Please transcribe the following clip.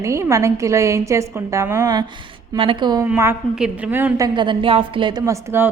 మనం కిలో ఏం చేసుకుంటామో, మాకు ఇంక ఇద్దరమే ఉంటాం కదండి, హాఫ్ కిలో అయితే మస్తుగా.